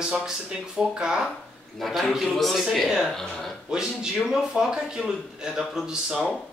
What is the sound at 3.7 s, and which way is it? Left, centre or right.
A man's voice, centre.